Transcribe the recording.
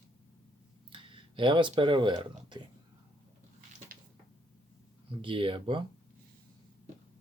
Евас перевернутий. Гебо.